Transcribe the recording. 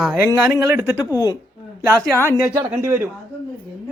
എങ്ങാനും നിങ്ങൾ എടുത്തിട്ട് പോവും, ലാസ്റ്റ് ആ അന്വേഷിച്ച് നടക്കേണ്ടി വരും. അതൊന്നുമില്ല.